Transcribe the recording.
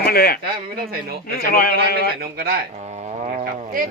มันเลยอ่ะ ใช่มันไม่ต้องใส่นมใส่นมก็ได้ไม่ใส่นมก็ได้ อ๋อ นะครับ